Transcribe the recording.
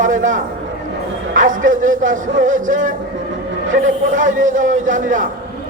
পারে না। আজকে যেটা শুরু হয়েছে সেটা কোথায় নিয়ে যাবো আমি জানি না।